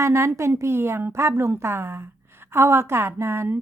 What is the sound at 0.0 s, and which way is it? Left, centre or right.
A woman's voice, right.